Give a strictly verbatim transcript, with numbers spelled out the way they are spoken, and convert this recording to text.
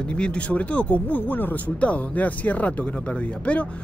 Rendimiento y sobre todo con muy buenos resultados, donde hacía rato que no perdía. Pero